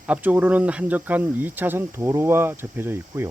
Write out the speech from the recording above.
앞쪽으로는 한적한 2차선 도로와 접해져 있고요.